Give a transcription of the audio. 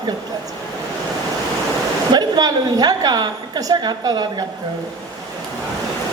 घातलाच. बरीच मालूम ह्या का कशा हातात हात घातलं.